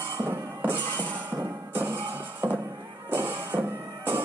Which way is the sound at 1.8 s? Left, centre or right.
Right.